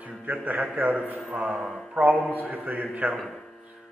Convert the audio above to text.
To get the heck out of problems if they encounter them.